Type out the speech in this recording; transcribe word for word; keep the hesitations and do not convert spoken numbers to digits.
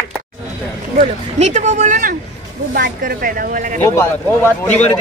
बोलो नहीं तो वो बोलो ना, वो बात करो पैदा वो वाला गाना। वो बात वो बात।